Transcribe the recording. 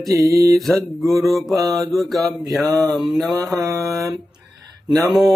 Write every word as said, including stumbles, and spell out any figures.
ಸದ್ಗುರುಪಾದುಕಾಭ್ಯಾಂ ನಮಃ. ನಮೋ.